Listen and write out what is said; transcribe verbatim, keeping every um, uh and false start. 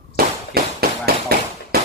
โอเควางต่อ